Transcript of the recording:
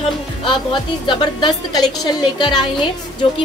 हम बहुत ही जबरदस्त कलेक्शन लेकर आए हैं जो कि।